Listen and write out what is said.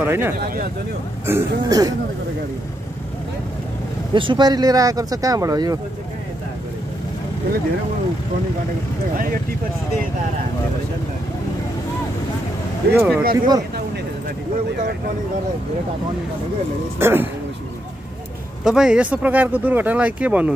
होइन? यो सुपारी लिएर आएको रहेछ कहाँबाट? यो यो टिप्पर तपाईँ यस्तो प्रकारको दुर्घटनालाई के भन्नु?